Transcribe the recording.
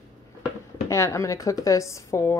And I'm going to cook this for